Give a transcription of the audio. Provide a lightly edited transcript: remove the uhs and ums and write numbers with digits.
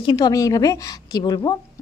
কিন্তু আমি এইভাবে কি বলবো,